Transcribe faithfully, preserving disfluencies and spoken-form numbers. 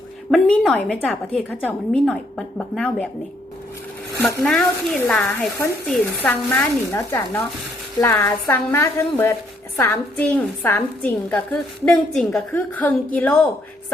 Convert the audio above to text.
มันมีหน่อยไหมจ้าประเทศเขาเจ้ามันมีหน่อยบักบักนาวแบบนี้ บักนาวที่ลาให้คนจีนสั่งมานี่เนาะจ้ะเนาะลาสั่งมาทั้งเบิดสามจิงสามจิงก็คือหนึ่งจิงก็คือครึ่งกิโล